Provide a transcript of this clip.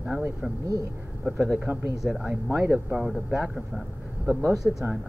Not only from me, but for the companies that I might have borrowed a backroom from. But most of the time,